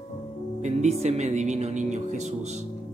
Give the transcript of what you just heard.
Bendíceme, divino niño Jesús.